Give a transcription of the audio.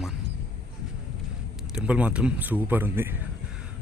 Temple మాత్రం super ఉంది.